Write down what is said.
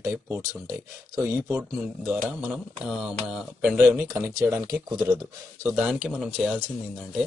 Type ports ఉంటాయి. So ఈ port ద్వారా మనం మన పెన్ డ్రైవ్ని కనెక్ట్ చేయడానికి కుదరదు. సో దానికి మనం చేయాల్సింది ఏంటంటే,